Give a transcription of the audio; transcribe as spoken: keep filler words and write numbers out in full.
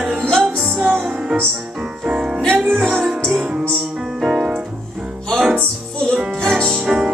Love songs never out of date. Hearts full of passion.